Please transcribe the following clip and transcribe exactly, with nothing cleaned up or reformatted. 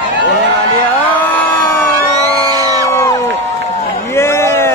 चलने वाली है। ये।